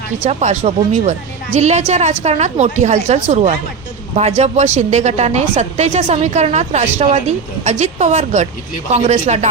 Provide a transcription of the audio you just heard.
च्या पार्श्वभूमीवर जिल्ह्याच्या राजकारणात मोठी हालचाल सुरू आहे. भाजप व शिंदे गटाने सत्तेच्या समीकरणात राष्ट्रवादी अजित पवार गट काँग्रेसला.